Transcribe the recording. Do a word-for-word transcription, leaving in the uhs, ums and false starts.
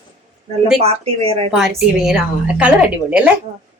നല്ല party wear. Party wear. ആ colour അടിപൊളി അല്ലേ?